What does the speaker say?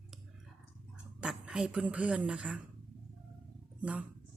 ตัดให้เพื่อนๆนะคะ เนาะ